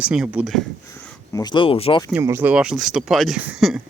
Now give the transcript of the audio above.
Сніг буде. Можливо, в жовтні, можливо, аж в листопаді.